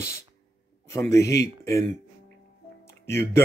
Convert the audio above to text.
From the Heat and UW.